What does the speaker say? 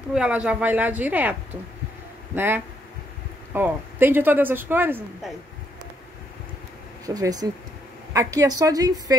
Ela já vai lá direto, né? Ó, tem de todas as cores? Tem. Deixa eu ver se... Aqui é só de enfeite.